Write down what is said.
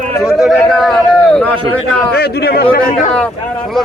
14 টাকা, 900 টাকা, 16 টাকা, 16।